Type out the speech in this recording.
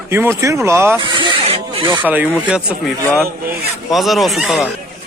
Yumurtayır bunlar? Yox, hələ yumurtaya çıxmayıblar. Bazar olsun xala.